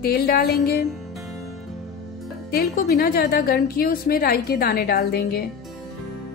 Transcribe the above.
तेल डालेंगे। तेल को बिना ज़्यादा गर्म किए उसमें राई के दाने डाल देंगे।